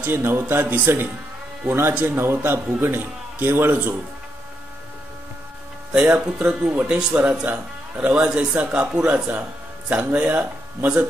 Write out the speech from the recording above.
नवता दिसणे, कोणाचे नवता भोगणे, केवळ जो. तया पुत्र तू वटेश्वराचा, रवा जैसा कापुराचा, चांगया मज.